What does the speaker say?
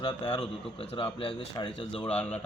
तयार होतो तो कचरा आपल्या अगदी शाळेच्या जवळ आणला.